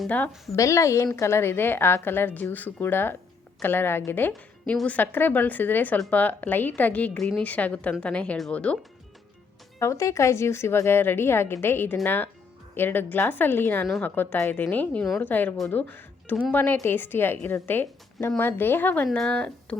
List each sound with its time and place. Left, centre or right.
0.5 s a woman's voice: left
7.2 s a woman's voice: centre
7.4 s a woman's voice: left
9.8 s a woman's voice: left
15.8 s music: left
16.4 s a woman's voice: left